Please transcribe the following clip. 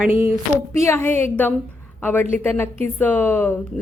आणि सोपी आहे एकदम. आवडली तर नक्कीच.